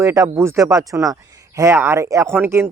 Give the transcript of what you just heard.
এটা বুঝতে পারছো না। হ্যাঁ, আর এখন কিন্তু।